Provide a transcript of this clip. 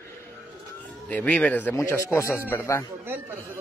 De víveres, de muchas cosas, ¿verdad?